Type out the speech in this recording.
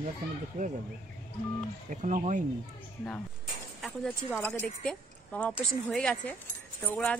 এখনো দেখতে যাবো, এখনো হয়নি। না, এখন যাচ্ছি বাবাকে দেখতে। বাবা অপারেশন হয়ে গেছে, তো ওরা।